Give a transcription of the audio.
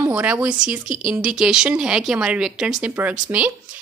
हो रहा है, वो इस चीज़ की इंडिकेशन है कि हमारे रिएक्टेंट्स ने प्रोडक्ट्स में।